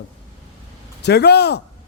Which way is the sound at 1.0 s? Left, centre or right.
Left.